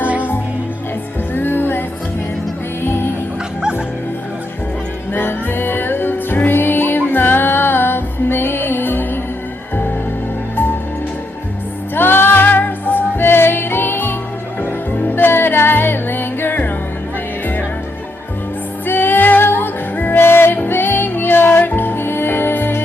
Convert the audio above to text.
As blue as can be. My little dream of me. Stars fading, but I linger on, dear. Still craving your kiss.